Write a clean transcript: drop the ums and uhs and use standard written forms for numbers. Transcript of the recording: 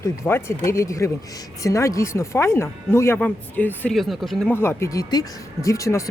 29 гривень. Ціна дійсно файна. Ну, я вам серйозно кажу, не могла підійти. Дівчина.